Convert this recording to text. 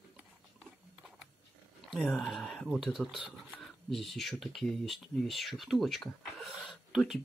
Вот этот, здесь еще такие есть еще втулочка, то теперь.